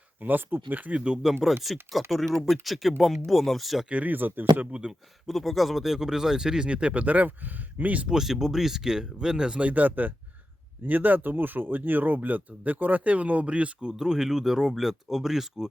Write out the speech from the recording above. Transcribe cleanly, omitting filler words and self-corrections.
В наступних відео будемо брати сікатор і робити чики-бамбона всяке, різати все будемо. Буду показувати, як обрізаються різні типи дерев. Мій спосіб обрізки ви не знайдете ніде, тому що одні роблять декоративну обрізку, другі люди роблять обрізку.